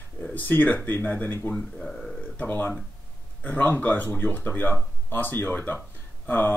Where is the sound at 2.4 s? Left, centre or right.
Left.